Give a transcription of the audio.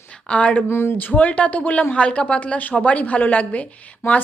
আর ঝোলটা তো বললাম হালকা পাতলা, সবারই ভালো লাগবে। মাছ।